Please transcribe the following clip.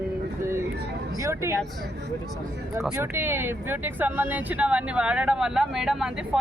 బ్యూటీకి సంబంధించినవన్నీ వాడడం వల్ల మేడం అంది.